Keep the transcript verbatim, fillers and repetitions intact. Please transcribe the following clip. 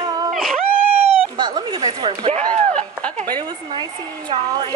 Hey! But let me get back to work. Yeah. Okay. But it was nice seeing y'all.